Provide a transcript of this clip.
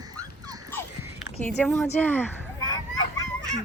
কি যে মজা।